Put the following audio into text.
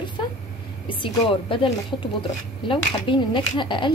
قرفه السيجار بدل ما تحطوا بودره لو حابين النكهة أقل.